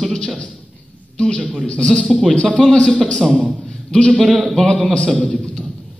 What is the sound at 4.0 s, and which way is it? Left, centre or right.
Speech, left.